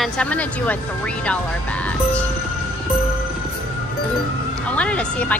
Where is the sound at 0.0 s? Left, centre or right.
Centre.